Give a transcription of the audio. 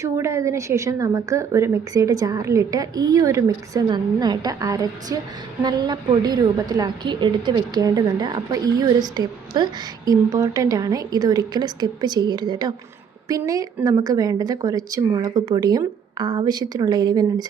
ചൂടായതിന് ശേഷം നമുക്ക് ഒരു മിക്സിയുടെ ജാറിലിട്ട് ഈ ഒരു മിക്സ് നന്നായിട്ട് അരച്ച് നല്ല പൊടി രൂപത്തിലാക്കി എടുത്ത് വെക്കേണ്ടതുണ്ട്. അപ്പോൾ ഈ ഒരു സ്റ്റെപ്പ് ഇമ്പോർട്ടന്റ് ആണ്, ഇതൊരിക്കലും സ്കിപ്പ് ചെയ്യരുത് കേട്ടോ. പിന്നെ നമുക്ക് വേണ്ടത് കുറച്ച് മുളക് പൊടിയും ആവശ്യത്തിനുള്ള എരിവിനനുസരിച്ച്.